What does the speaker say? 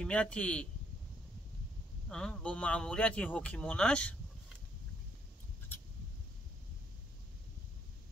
Бо маъмурияти ҳокимонаш.